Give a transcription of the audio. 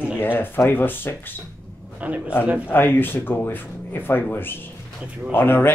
Yeah, 5 or 6. And it was lovely. And I used to go if I was If you were on a